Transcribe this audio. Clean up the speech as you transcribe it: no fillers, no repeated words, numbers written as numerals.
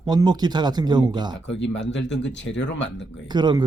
원목 기타 같은 경우가 기타, 거기 만들던 그 재료로 만든 거예요. 그런.